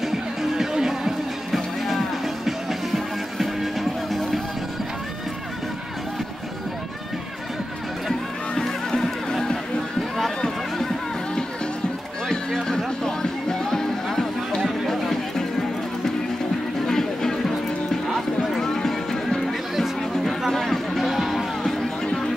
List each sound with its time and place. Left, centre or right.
0.0 s music: centre
1.5 s music: centre
8.5 s music: centre
12.3 s music: centre
14.9 s music: centre
16.8 s music: centre
20.5 s music: centre
22.0 s a sound: left